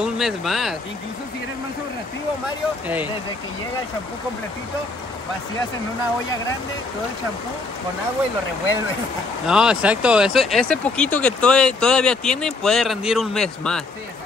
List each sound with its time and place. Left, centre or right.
0.0 s speech: centre
2.4 s speech: centre
9.5 s speech: centre